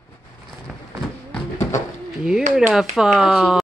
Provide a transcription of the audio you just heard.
Beautiful.